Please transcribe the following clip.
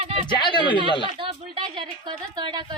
ಜಾಗನೂ ಇಲ್ಲಲ್ಲ. ಬುಲ್ಡೋಜರ್ ಇಕ್ಕೋದು, ತೋಡಾಕೋದು.